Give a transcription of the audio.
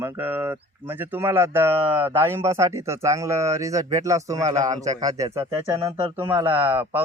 मग म्हणजे तुम्हाला डाळिंबासाठी तर चांगला रिझल्ट भेटलाच तुम्हाला आमच्या खाद्याचा. त्याच्यानंतर तुम्हाला.